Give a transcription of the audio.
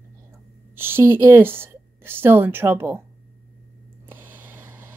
She is still in trouble.